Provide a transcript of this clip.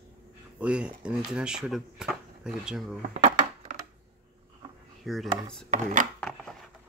Oh yeah, and I did not show the packaging, but here it is. Okay.